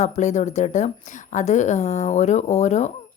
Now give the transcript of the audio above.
Apply ചെയ്ത് കൊടുത്തിട്ട് അത് ഓരോ ഓരോ.